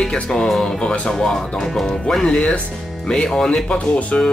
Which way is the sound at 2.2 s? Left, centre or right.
Left.